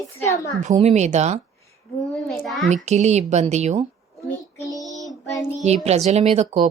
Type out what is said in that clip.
భూమి మీద మిక్కిలి ఇబ్బందియు, ఈ ప్రజల మీద.